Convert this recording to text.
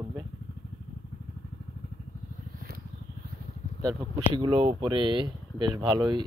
উঠবে। তারপর কুশিগুলো উপরে বেশ ভালোই।